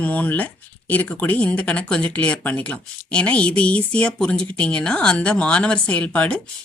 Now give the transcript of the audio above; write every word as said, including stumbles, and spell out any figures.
மூணில் இருக்கக்கூடிய இந்த கணக்கு கொஞ்சம் கிளியர் பண்ணிக்கலாம். ஏன்னா இது ஈஸியாக புரிஞ்சுக்கிட்டீங்கன்னா அந்த மாணவர் செயல்பாடு.